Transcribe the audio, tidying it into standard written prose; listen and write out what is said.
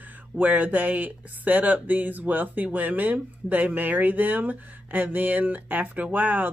where they set up these wealthy women, they marry them, and then after a while